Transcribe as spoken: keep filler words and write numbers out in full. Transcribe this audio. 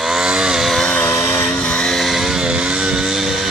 (no speech)